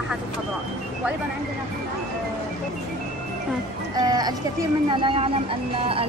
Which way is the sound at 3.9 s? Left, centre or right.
Centre.